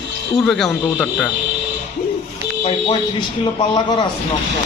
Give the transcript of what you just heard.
উড়বে কেমন কবুতরটা? ভাই 35 কিলো পাল্লা করা আছে নকশা।